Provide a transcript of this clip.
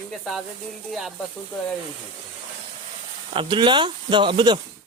আব্দুল্লাহ দাও, আব্বু দাও।